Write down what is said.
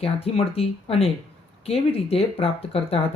ક્યાંથી મળતી અને કેવી રીતે પ્રાપ્ત કરતા હતા?